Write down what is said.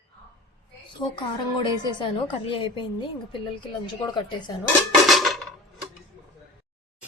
So కారం కూడా వేసేసాను, కర్రీ అయిపోయింది. ఇంకా పిల్లలకి లంచ్ కూడా కట్టేశాను.